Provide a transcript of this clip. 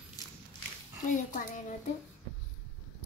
Bây giờ quả này nó tự.